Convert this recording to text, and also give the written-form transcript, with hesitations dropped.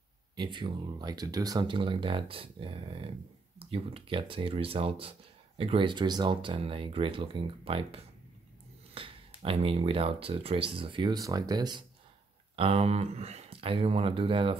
If you like to do something like that, you would get a result, a great result and a great looking pipe. I mean, without traces of use like this. I didn't want to do that, of